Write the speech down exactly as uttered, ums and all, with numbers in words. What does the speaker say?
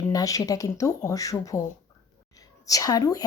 না, সেটা কিন্তু অশুভ। ঝাড়ু।